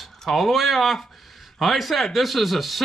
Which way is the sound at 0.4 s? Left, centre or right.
Centre.